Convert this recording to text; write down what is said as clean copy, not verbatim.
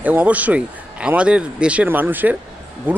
এবং অবশ্যই আমাদের দেশের মানুষের।